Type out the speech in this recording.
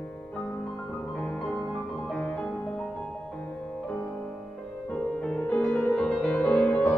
(no speech)